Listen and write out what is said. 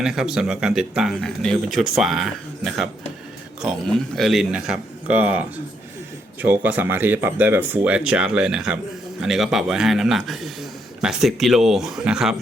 นะครับสำหรับการติดตั้งนะนี่เป็นชุดฝานะครับ ของ Öhlins นะครับ ก็ โช้คก็สามารถที่จะปรับได้แบบ full adjust เลยนะครับ อันนี้ก็ปรับไว้ให้น้ำหนัก 80 กิโลนะครับ